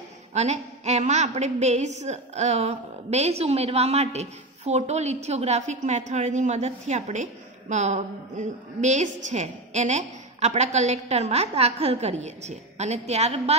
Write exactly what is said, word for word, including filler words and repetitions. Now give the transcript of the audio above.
અને એમાં આપણે બેઝ બેઝ ઉમેરવા માટે ફોટોલિથોગ્રાફિક મેથડની મદદથી આપણે બેઝ છે એને આપણા કલેક્ટરમાં દાખલ કરીએ છીએ અને ત્યારબાદ.